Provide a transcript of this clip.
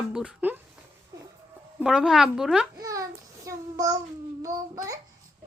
আব্বুর, হুম? বড় ভাই আব্বুর, হ্যাঁ।